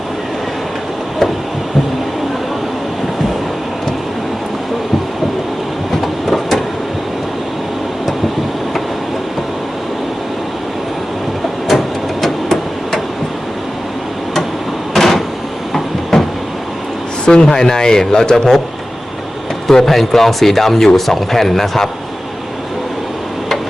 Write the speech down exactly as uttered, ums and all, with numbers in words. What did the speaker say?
ซึ่งภายในเราจะพบ ตัวแผ่นกรองสีดำอยู่ สอง แผ่นนะครับ